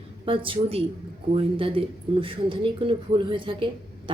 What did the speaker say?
বা যদি গোয়েন্দাদের অনুসন্ধানেই কোনো ভুল হয়ে থাকে।